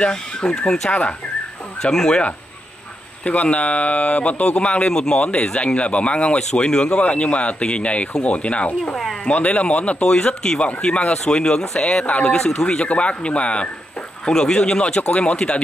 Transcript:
Không chát à? Chấm muối à? Thế còn bọn tôi có mang lên một món để dành là bảo mang ra ngoài suối nướng các bác ạ, nhưng mà tình hình này không ổn thế nào. Món đấy là món là tôi rất kỳ vọng khi mang ra suối nướng sẽ tạo được cái sự thú vị cho các bác, nhưng mà không được. Ví dụ như nọ chưa có cái món thịt đà.